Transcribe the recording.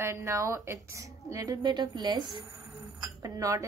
And now it's a little bit of less, but not.